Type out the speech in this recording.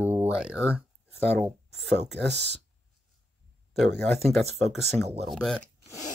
Grayer, if that'll focus. There we go. I think that's focusing a little bit.